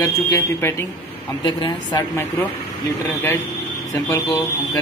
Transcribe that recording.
कर चुके हैं पिपेटिंग, हम देख रहे हैं 60 माइक्रो लीटर है गाइस। सैंपल को हम कर।